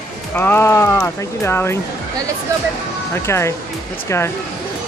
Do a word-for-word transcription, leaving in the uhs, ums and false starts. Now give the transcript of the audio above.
Ah, thank you, darling. Now, let's go, babe. Okay, let's go.